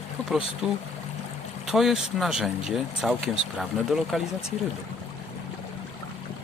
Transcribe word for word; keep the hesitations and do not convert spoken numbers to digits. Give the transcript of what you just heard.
Po prostu to jest narzędzie całkiem sprawne do lokalizacji ryby.